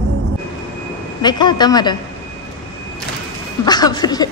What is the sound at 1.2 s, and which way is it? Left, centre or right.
Speech, centre.